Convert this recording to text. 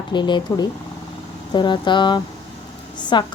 टाकलेली आहे थोडी. तर आता साखर.